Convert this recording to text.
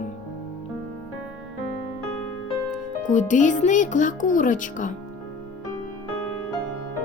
Куди зникла курочка?